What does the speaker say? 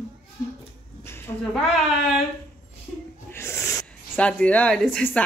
By. साथीहरू, अहिले चाहिँ।